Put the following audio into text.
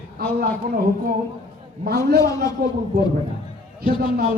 আল্লাহ কোনো হুকুম মানলেও আল্লাহ কবুল করবে না। সেজন্য।